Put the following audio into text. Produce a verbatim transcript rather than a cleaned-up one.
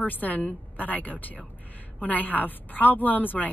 Person that I go to when I have problems, when I